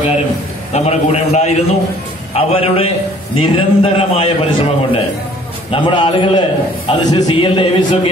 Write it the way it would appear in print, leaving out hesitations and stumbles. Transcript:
നമ്മുടെ കൂടെ ഉണ്ടായിരുന്നു. അവരുടെ നിരന്തരമായ പരിശ്രമം കൊണ്ട് നമ്മുടെ ആളുകള്, അത് ശ്രീ CL Davis ഒക്കെ.